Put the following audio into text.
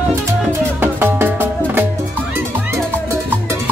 (no speech)